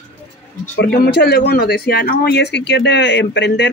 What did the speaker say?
Porque muchas luego nos decían, oye, es que quiere emprender.